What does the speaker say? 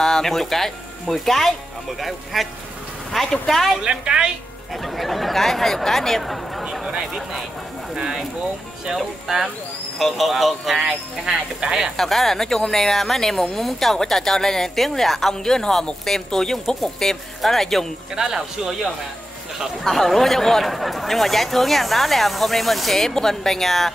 50 cái. 10 cái. 10 cái, 20 cái. 15 cái. 20 cái, 20 cái anh em. Ở đây biết này. 2 4 6 8 hơn 2 cái 20 cái à. Thật cái là nói chung hôm nay mấy anh em muốn cho một cái trò chơi đây này, tiếng là ông với anh Hòa một tem, tôi với ông Phúc một tem, đó là dùng cái đó là hồi xưa giờ mà. Đúng rồi quên. Nhưng mà giải thưởng nha, đó là hôm nay mình sẽ mình bằng.